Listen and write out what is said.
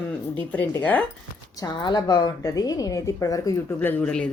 డిఫరెంట్గా చాలా బాగుంటుంది. నేనైతే ఇప్పటివరకు యూట్యూబ్లో చూడలేదు.